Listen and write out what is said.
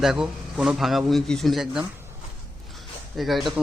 দেখো কোনো ভাঙাভুঙি কিছু নেই একদম। এই গাড়িটা।